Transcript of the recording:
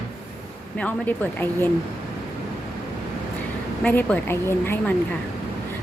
แม่อ้อมไม่ได้เปิดไอเย็น ไม่ได้เปิดไอเย็นให้มันค่ะ